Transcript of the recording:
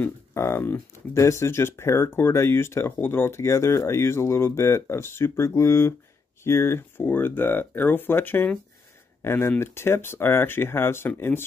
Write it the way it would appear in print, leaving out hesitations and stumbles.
This is just paracord I use to hold it all together. I use a little bit of super glue here for the arrow fletching. And then the tips, I actually have some